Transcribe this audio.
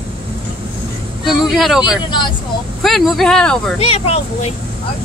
Quinn, move your head over. Quinn, move your head over. Yeah, probably.